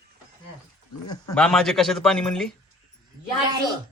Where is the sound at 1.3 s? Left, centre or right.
Centre.